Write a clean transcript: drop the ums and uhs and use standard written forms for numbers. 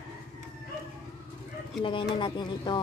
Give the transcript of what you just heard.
Ilagay na natin ito.